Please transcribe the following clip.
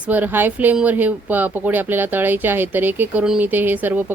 हाय फ्लेमवर हे पकोडे आपल्याला तळायचे आहेत. तर एक एक करून मी ते हे सर्व.